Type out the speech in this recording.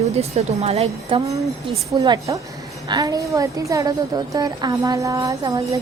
दिसतो तुम्हाला, एकदम पीसफुल वाटतं. आणि वरती चढत होतो तर आम्हाला समजलं.